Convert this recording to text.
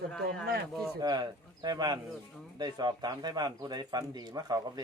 ส่วนตัวมากที่สุด เออไทบ้านได้สอบถามไทบ้านผู้ใดฝันดีมาเข้ากับ